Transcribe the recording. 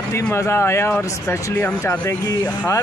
ही मज़ा आया और स्पेशली हम चाहते हैं कि हर।